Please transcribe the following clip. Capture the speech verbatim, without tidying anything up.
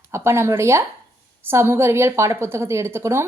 அப்போ நம்மளுடைய சமூக அறிவியல் பாடப்புத்தகத்தை எடுத்துக்கணும்.